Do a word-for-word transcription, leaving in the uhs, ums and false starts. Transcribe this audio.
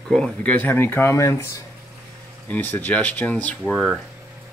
Cool. If you guys have any comments, any suggestions, we're